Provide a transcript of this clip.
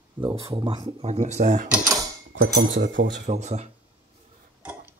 Little four magnets there, which clip onto the portafilter.